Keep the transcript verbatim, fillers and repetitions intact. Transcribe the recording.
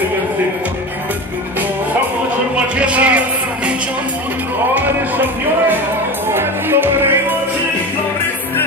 Само за чорбаджията. Айде, шампионе!